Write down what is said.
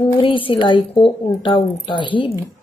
पूरी सिलाई को उल्टा उल्टा ही।